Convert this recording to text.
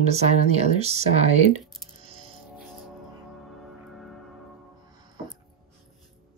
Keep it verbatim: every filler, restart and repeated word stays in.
Design on the other side.